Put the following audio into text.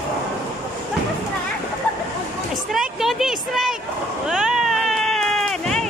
Strike, Dodi, strike! Wow, nice!